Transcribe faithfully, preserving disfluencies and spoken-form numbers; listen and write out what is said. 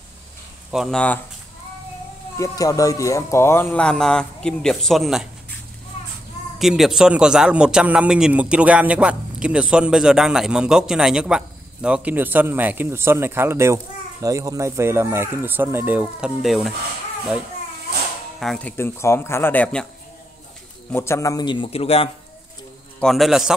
Còn à, tiếp theo đây thì em có lan à, kim điệp xuân này. Kim điệp xuân có giá là một trăm năm mươi nghìn một ki lô gam nhé các bạn. Kim điệp xuân bây giờ đang nảy mầm gốc như này nhé các bạn. Đó, kim điệp xuân, mẻ kim điệp xuân này khá là đều. Đấy, hôm nay về là mẻ kim điệp xuân này đều, thân đều này. Đấy. Hàng thạch tường khóm khá là đẹp nhá. một trăm năm mươi nghìn một ki lô gam. Còn đây là sóc.